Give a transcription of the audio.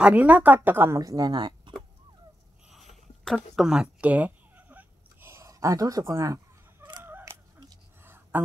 足りなかったかもしれない。ちょっと待って。あ、どうしようかな。